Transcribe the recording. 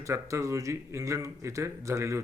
73 रोजी इंग्लंड येथे झालेली होती.